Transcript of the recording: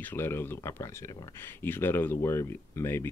Each letter of the, I probably said it wrong. Each letter of the word may be